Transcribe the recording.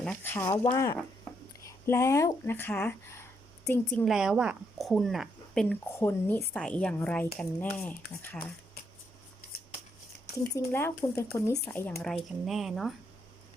นะคะว่า แล้วนะคะ จริงๆแล้วอ่ะคุณอ่ะเป็นคนนิสัยอย่างไรกันแน่นะคะ จริงๆแล้วคุณเป็นคนนิสัยอย่างไรกันแน่เนาะ